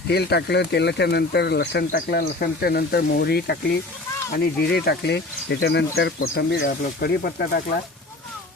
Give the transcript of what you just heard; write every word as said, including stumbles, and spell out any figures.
तेल टाकलं, तेलाच्या नंतर लसण टाकला, लसणच्या नंतर मोहरी टाकली आणि जिरे टाकले. त्याच्यानंतर कोथिंबीर, आपलं कढीपत्ता टाकला.